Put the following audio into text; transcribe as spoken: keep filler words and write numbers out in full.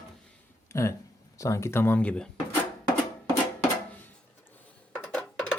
Evet, sanki tamam gibi.